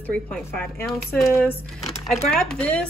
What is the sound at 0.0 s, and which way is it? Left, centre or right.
Speech, centre.